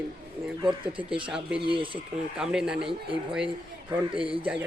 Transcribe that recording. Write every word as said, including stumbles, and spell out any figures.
গর্ত থেকে সাপ বেরিয়ে এসে কামড়ে না নেয়, এই ভয়ে ফ্রন্টে এই জায়গা।